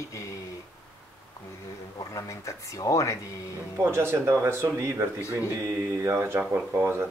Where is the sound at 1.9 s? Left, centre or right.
Left.